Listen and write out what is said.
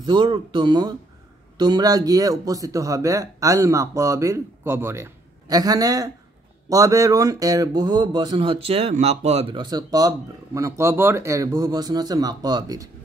যুরতুম তোমরা গিয়ে উপস্থিত হবে, আল মাকাবির কবরে। এখানে কবেরুন এর বহু বচন হচ্ছে মাকাবির, অর্থাৎ কবর মানে কবর এর বহু বচন হচ্ছে মাকাবির।